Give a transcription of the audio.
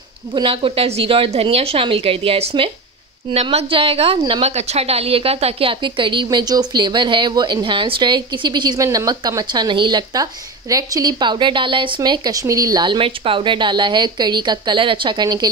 भुना कुटा ज़ीरा और धनिया शामिल कर दिया इसमें। नमक जाएगा, नमक अच्छा डालिएगा ताकि आपकी कढ़ी में जो फ्लेवर है वो इन्हांस रहे। किसी भी चीज़ में नमक कम अच्छा नहीं लगता। Red chilli powder डाला है इसमें, कश्मीरी लाल मिर्च पाउडर डाला है कढ़ी का कलर अच्छा करने के।